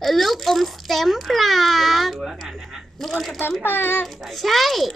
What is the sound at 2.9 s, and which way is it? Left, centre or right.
Speech, centre.